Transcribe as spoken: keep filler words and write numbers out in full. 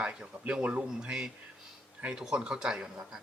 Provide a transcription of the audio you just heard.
ายเกี่ยวกับเรื่อง volume ให้ ให้ทุกคนเข้าใจก่อนแล้วกัน